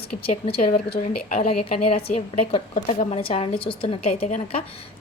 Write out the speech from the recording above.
Skip చేయకుండా చివరి వరకు చూడండి. అలాగే కన్యరాశి ఎప్పుడే కొత్తగా మన ఛానల్ని చూస్తున్నట్లయితే కనుక.